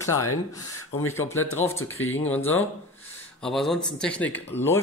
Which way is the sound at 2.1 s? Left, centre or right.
Centre.